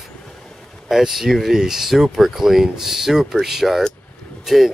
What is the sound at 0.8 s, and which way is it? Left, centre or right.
Speech, centre.